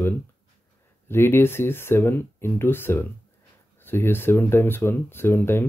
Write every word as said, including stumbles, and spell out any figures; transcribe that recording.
Radius is seven into seven. So here seven times one, seven times.